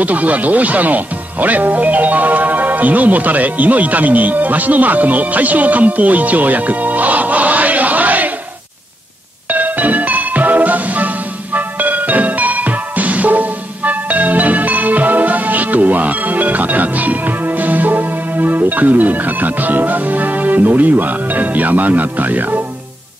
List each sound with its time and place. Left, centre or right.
0.0 s speech: right
9.5 s music: right